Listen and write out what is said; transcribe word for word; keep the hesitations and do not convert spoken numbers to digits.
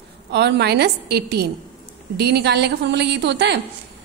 और minus eighteen. D निकालने का फॉर्मूला ये तो होता है।